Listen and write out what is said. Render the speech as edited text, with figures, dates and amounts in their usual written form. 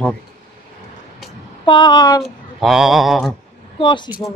Pa... A. Kosi.